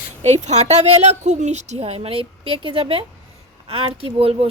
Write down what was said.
এই ফাটা বেলও খুব মিষ্টি হয়, মানে পেকে যাবে আর কি বলবো।